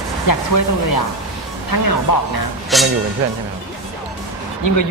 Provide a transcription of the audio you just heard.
อยากช่วยจังเลยอ่ะ ถ้าเหงาบอกนะ จะมาอยู่เป็นเพื่อนใช่ไหมครับ ยิ่งกว่า